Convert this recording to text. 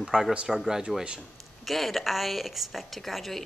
Progress toward graduation? Good. I expect to graduate.